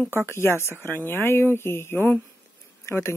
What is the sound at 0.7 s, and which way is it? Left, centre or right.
Speech, left.